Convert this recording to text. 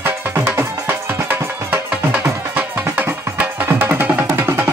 (no speech)